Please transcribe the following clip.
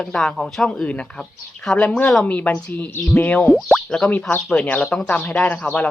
ต่างๆของช่องอื่นนะครับครับและเมื่อเรามีบัญชีอีเมล แล้วก็มี password เนี่ยเราต้องจำให้ได้นะครับว่าเรา